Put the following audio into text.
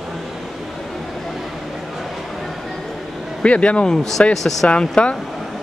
Qui abbiamo un 660.